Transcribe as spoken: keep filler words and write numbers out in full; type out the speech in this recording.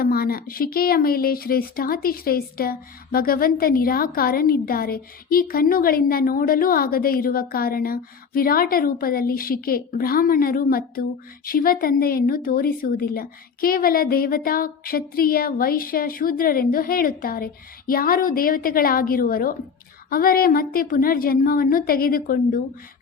ಸಮಾನ. ಶಿಖೆಯ ಮೇಲೆ ಶ್ರೇಷ್ಠಾತಿ ಶ್ರೇಷ್ಠ ಭಗವಂತ ನಿರಾಕಾರನಿದ್ದಾರೆ. ಈ ಕಣ್ಣುಗಳಿಂದ ನೋಡಲೂ ಆಗದೇ ಇರುವ ಕಾರಣ ವಿರಾಟ ರೂಪದಲ್ಲಿ ಶಿಖೆ, ಬ್ರಾಹ್ಮಣರು ಮತ್ತು ಶಿವತಂದೆಯನ್ನು ತೋರಿಸುವುದಿಲ್ಲ. ಕೇವಲ ದೇವತಾ, ಕ್ಷತ್ರಿಯ, ವೈಶ್ಯ, ಶೂದ್ರರೆಂದು ಹೇಳುತ್ತಾರೆ. ಯಾರು ದೇವತೆಗಳಾಗಿರುವರೋ ಅವರೇ ಮತ್ತೆ ಪುನರ್ಜನ್ಮವನ್ನು ತೆಗೆದುಕೊಂಡು.